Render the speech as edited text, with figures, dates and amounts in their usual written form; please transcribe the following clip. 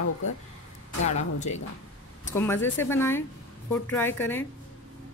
होकर गाढ़ा हो जाएगा। इसको मज़े से बनाएं, खुद ट्राई करें।